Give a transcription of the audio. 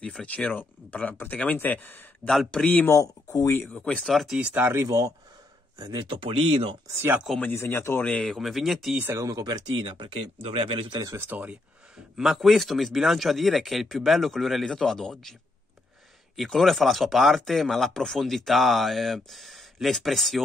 Di Freccero, praticamente dal primo cui questo artista arrivò nel Topolino, sia come disegnatore, come vignettista, che come copertina, perché dovrei avere tutte le sue storie. Ma questo mi sbilancio a dire che è il più bello che lui ha realizzato ad oggi. Il colore fa la sua parte, ma la profondità, le espressioni.